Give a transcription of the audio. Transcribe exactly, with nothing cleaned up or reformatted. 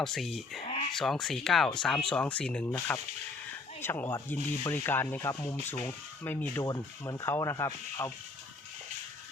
สี่ สอง สี่ เก้า สาม สอง สี่ หนึ่ง นะครับ ช่างออดยินดีบริการนะครับ มุมสูงไม่มีโดรนเหมือนเขานะครับ เอา